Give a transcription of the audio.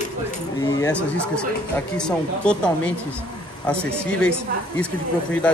E essas iscas aqui são totalmente acessíveis, isca de profundidade.